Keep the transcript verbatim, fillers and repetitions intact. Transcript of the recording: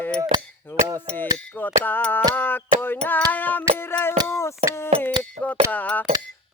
উচিত কথা কই নাই আমি রে, উচিত কথা।